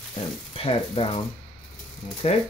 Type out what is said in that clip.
And pat it down. Okay.